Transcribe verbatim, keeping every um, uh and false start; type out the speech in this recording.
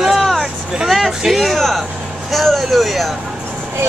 Lord bless you. Yeah. Hallelujah.